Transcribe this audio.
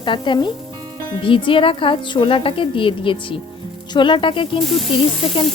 তাতে আমি ভিজিয়ে রাখা ছোলাটাকে দিয়ে দিয়েছি। ছোলাটাকে কিন্তু 30 সেকেন্ড।